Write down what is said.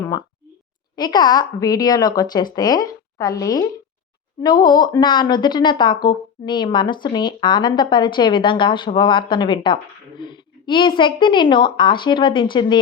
ఇక వీడియోలోకి వచ్చేస్తే, తల్లి నువ్వు నా నుదుటిన తాకు, నీ మనసుని ఆనందపరిచే విధంగా శుభవార్తను వింటావు. ఈ శక్తి నిన్ను ఆశీర్వదించింది.